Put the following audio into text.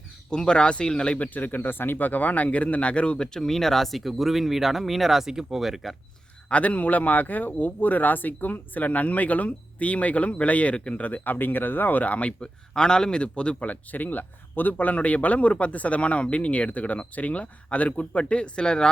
கும்ப ராசியில் நிலை பெற்றிருக்கின்ற சனி பகவான் அங்கிருந்து நகர்வு பெற்று மீன ராசிக்கு, குருவின் வீடான மீன ராசிக்கு போக இருக்கார். அதன் மூலமாக ஒவ்வொரு ராசிக்கும் சில நன்மைகளும் தீமைகளும் விளைய இருக்கின்றது அப்படிங்கிறது தான் ஒரு அமைப்பு. ஆனாலும் இது பொது பலன், சரிங்களா? பொது பலனுடைய பலம் ஒரு 10% அப்படின்னு நீங்கள் எடுத்துக்கிடணும், சரிங்களா? அதற்குட்பட்டு சில